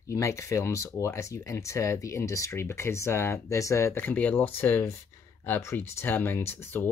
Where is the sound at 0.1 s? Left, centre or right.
Left.